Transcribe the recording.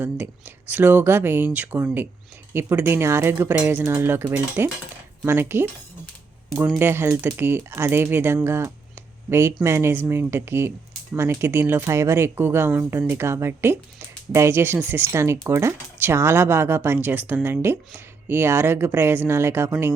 స్లోగా వేయించుకోండి. ఇప్పుడు దీని ఆరోగ్య ప్రయోజనాల్లోకి వెళ్తే మనకి గుండె హెల్త్కి, అదేవిధంగా వెయిట్ మేనేజ్మెంట్కి, మనకి దీనిలో ఫైబర్ ఎక్కువగా ఉంటుంది కాబట్టి డైజెషన్ సిస్టానికి కూడా చాలా బాగా పనిచేస్తుందండి. ఈ ఆరోగ్య ప్రయోజనాలే కాకుండా.